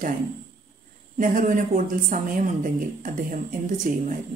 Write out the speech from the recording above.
Time? നെഹ്റുവിന് കൂടുതൽ സമയമുണ്ടെങ്കിൽ അദ്ദേഹം എന്തു ചെയ്യുമായിരുന്നു?